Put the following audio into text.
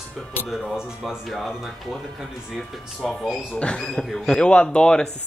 Superpoderosas baseado na cor da camiseta que sua avó usou quando morreu. Eu adoro esses.